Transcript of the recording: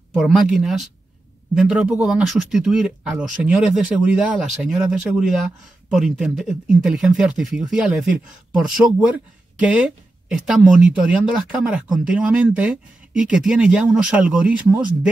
Por máquinas. Dentro de poco van a sustituir a los señores de seguridad, a las señoras de seguridad, por inteligencia artificial, es decir, por software que está monitoreando las cámaras continuamente y que tiene ya unos algoritmos.